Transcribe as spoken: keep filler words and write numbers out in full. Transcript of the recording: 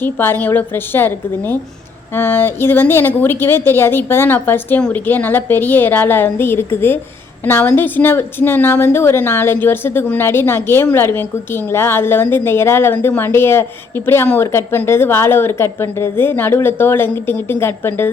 பாருங்கள் எவ்வளோ ஃப்ரெஷ்ஷாக இருக்குதுன்னு. இது வந்து எனக்கு உரிக்கவே தெரியாது. இப்போ தான் நான் ஃபஸ்ட் டைம் உரிக்கிறேன். நல்லா பெரிய இறாலாக வந்து இருக்குது. நான் வந்து சின்ன சின்ன நான் வந்து ஒரு நாலஞ்சு வருஷத்துக்கு முன்னாடி நான் கேம் விளாடுவேன் குக்கிங்கில். அதில் வந்து இந்த இறாலை வந்து மண்டையை இப்படி அம்மா ஒரு கட் பண்ணுறது, வாலை ஒரு கட் பண்ணுறது, நடுவில் தோலை இங்கிட்டு இங்கிட்டும் கட் பண்ணுறது.